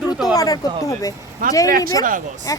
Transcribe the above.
দ্রুত অর্ডার করতে হবে। যেই মাত্র 100 নেবেন টাকা গজ।